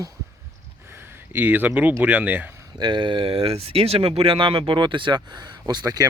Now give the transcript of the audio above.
І заберу бур'яни. З іншими бур'янами боротися ось таким.